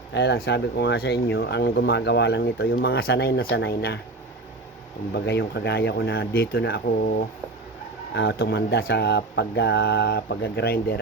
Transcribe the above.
Kaya lang sabi ko nga sa inyo, ang gumagawa lang nito yung mga sanay na sanay na. Kumbaga yung kagaya ko na dito na ako tumanda sa pag-grinder.